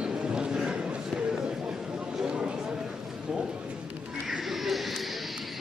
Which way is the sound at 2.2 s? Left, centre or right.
Right.